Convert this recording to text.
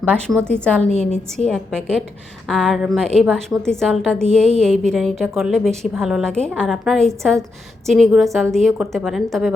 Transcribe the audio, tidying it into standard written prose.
বাসমতি চাল নিয়ে নিচ্ছি এক প্যাকেট। আর এই বাসমতি চালটা দিয়েই এই বিরিয়ানিটা করলে বেশি ভালো লাগে। আর আপনার ইচ্ছা চিনি গুঁড়ো চাল দিয়েও করতে পারেন, তবে।